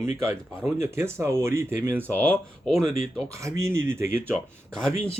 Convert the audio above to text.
뭡니까? 바로 이제 계사월이 되면서 오늘이 또 갑인일이 되겠죠. 갑인.